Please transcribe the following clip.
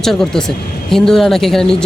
প্রচার করতেছে হিন্দুরা নাকি এখানে।